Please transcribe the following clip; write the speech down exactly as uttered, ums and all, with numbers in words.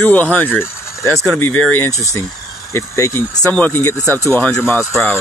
To a hundred. That's gonna be very interesting if they can, someone can get this up to a hundred miles per hour.